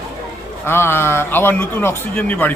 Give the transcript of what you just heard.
আবার নতুন অক্সিজেন নিয়ে বাড়ি।